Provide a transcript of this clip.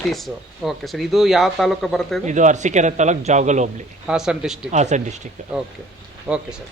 ತೀಸು. Okay sir, ಇದು ಯಾವ ತಾಲೂಕು ಬರುತ್ತೆ ಇದು? ಇದು ಅರಸೀಕೆರೆ ತಾಲೂಕು, ಜಾವಗಲ್ ಹೋಬ್ಳಿ. Hassan district. Hassan district. Okay sir.